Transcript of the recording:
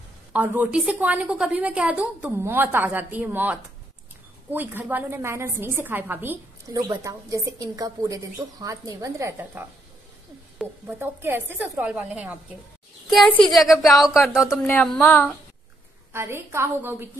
और रोटी सिकवाने को कभी मैं कह दूं तो मौत आ जाती है, मौत। कोई घर वालों ने मैनर्स नहीं सिखाए भाभी। लो बताओ, जैसे इनका पूरे दिन तो हाथ नहीं बंद रहता था। तो बताओ कैसे ससुराल वाले हैं आपके, कैसी जगह ब्याह कर दो तुमने अम्मा। अरे का होगा बेटी।